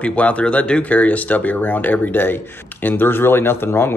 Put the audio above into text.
People out there that do carry a stubby around every day, and there's really nothing wrong